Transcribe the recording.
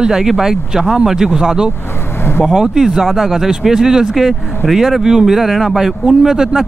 जाएगी बाइक जहाँ मर्जी घुसा दो, बहुत ही ज़्यादा गजब। स्पेशली जो इसके rear view mirror है ना भाई, उनमें तो इतना।